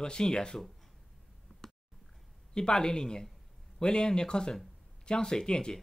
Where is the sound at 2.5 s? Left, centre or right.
Centre.